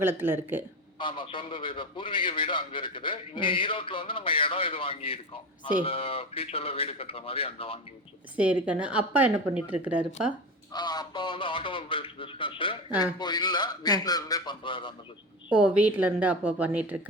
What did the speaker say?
மங்கலத்தில் இருக்குது. ஆமா, சொந்த வீடு, பூர்வீக வீடு அங்க இருக்குது. இங்க ஈரோட்ல வந்து நம்ம இடம் இது வாங்கி இருக்கோம். அதுல ஃபியூச்சர்ல வீடு கட்டுற மாதிரி அங்க வாங்கி வச்சிருக்கோம். சரி கண்ணு. அப்பா என்ன பண்ணிட்டு இருக்கிறாருப்பா? அப்பா வந்து ஆட்டோமொபைல்ஸ் பிசினஸ். இப்போ இல்ல, வீட்ல இருந்தே பண்றாரு அந்த பிசினஸ். ஓ, வீட்டில் இருந்து அப்பா பண்ணிட்டு.